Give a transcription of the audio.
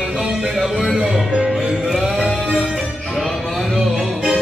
Donde el abuelo vendrá, llámalo.